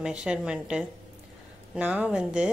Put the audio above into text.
Measurement. நான் வந்து